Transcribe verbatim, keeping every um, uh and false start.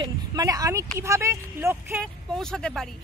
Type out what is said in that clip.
মানে আমি কিভাবে লক্ষ্যে পৌঁছতে পারি।